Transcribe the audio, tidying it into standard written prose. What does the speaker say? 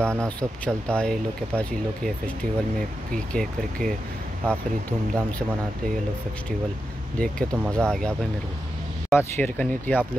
गाना सब चलता है ये लोग के पास। ये लोग के फेस्टिवल में पी के करके आखिरी धूमधाम से मनाते हैं ये लोग फेस्टिवल। देख के तो मज़ा आ गया भाई मेरे को। बात शेयर करनी थी आप लोग।